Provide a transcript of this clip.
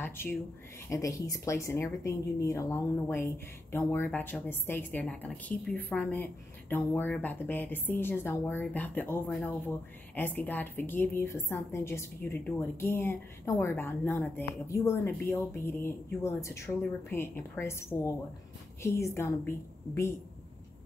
You and that he's placing everything you need along the way. Don't worry about your mistakes. They're not going to keep you from it. Don't worry about the bad decisions. Don't worry about the over and over asking God to forgive you for something just for you to do it again. Don't worry about none of that. If you're willing to be obedient, you're willing to truly repent and press forward, he's going to be